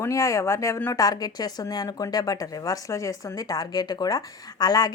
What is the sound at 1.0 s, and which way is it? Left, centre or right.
Speech, left.